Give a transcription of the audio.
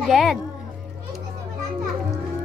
Ged.